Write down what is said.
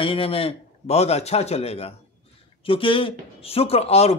महीने में बहुत अच्छा चलेगा, क्योंकि शुक्र और।